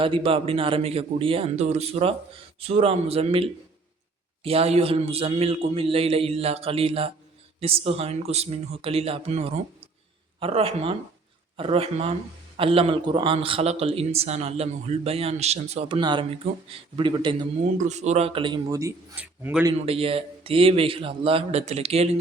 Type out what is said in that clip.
காதிபா அப்படின்னு ஆரம்பிக்கக்கூடிய அந்த ஒரு சூரா, சூரா முசம்மில், யா அய்யுஹல் முசம்மில் குமில் லைல இல்லா கலீலா நிஸ்பஹு இன்குஸ் மின்ஹு கலீலா அப்படின்னு வரும். அர் ரஹ்மான் அர் ரஹ்மான் அல்லமல் குர்ஆன் ஹலக்கல் இன்சான் அல்லமஹுல் பயான் ஷம்சு அப்படின்னு ஆரம்பிக்கும். இப்படிப்பட்ட இந்த மூன்று சூறாக்களையும் ஓதி உங்களினுடைய தேவைகள் அல்லாஹ்விடத்தில் கேளுங்க.